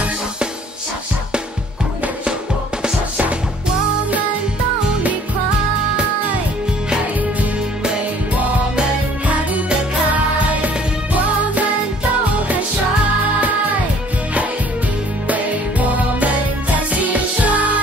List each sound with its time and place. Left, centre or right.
2.8 s music: right
9.3 s music: right
16.7 s music: right